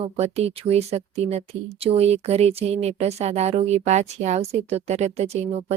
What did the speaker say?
પતિ જોઈ શકતી નથી. જો એ ઘરે જઈને પ્રસાદ આરોગી પાછી આવશે તો તરત જ એનો